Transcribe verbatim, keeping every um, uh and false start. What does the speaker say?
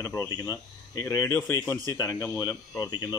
പ്രവർത്തിക്കുന്ന ഈ radio frequency തരംഗം മൂലം പ്രവർത്തിക്കുന്ന.